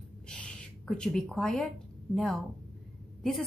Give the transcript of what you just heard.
Shh, could you be quiet? No. This is